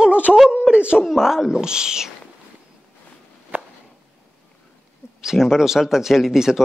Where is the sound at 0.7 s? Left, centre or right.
Right.